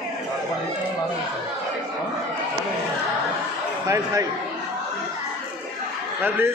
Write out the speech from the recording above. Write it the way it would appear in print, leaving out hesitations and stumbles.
Smile, smile. Smile please.